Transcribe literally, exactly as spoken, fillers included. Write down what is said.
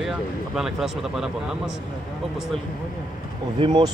Απλά να εκφράσουμε τα παράπονά μας, όπως θέλει. Ο Δήμος.